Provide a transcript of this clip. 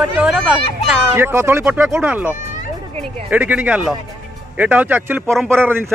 ଇଏ କଦଳୀ ପଟୁଆ କୋଉଠୁ ଆଣିଲ? ଏଇଠି କିଣିକି ଆଣିଲ। ଏଇଟା ହଉଛି ଆକ୍ଚୁଆଲି ପରମ୍ପରାର ଜିନିଷ।